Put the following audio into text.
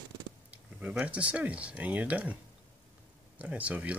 Go back to settings and you're done. Alright, so if you